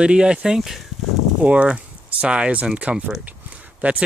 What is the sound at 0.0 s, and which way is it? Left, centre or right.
Speech, right.